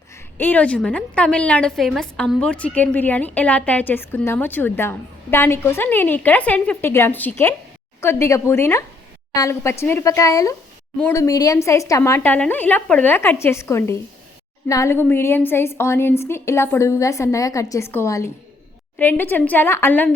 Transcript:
ఈరోజు మనం Tamil Nadu famous Ambur chicken biryani ఎలా తయారు చేసుకుందామో చూద్దాం. దానికోసం నేను ఇక్కడ 750 గ్రామ్స్ చికెన్, కొద్దిగా పుదీనా, 4 పచ్చిమిరపకాయలు, 3 మీడియం సైజ్ టమాటాలను ఇలా పొడవుగా కట్ చేసుకోండి. 4 మీడియం సైజ్ ఆనియన్స్ని ఇలా పొడవుగా సన్నగా కట్ చేసుకోవాలి. 2 చెంచాల అల్లం.